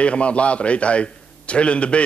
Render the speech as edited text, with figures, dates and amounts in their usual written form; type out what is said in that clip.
9 maand later heette hij Trillende.